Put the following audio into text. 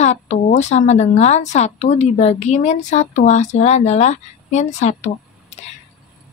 1 sama dengan 1 dibagi min 1, hasilnya adalah min 1.